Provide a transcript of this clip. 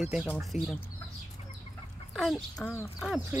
They think I'm gonna feed them. I'm pretty.